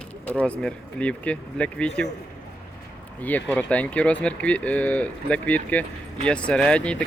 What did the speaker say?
Розмір плівки для квітів. Є коротенький розмір для квітки, є середній.